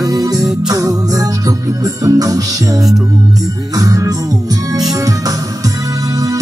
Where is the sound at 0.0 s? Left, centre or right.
Right.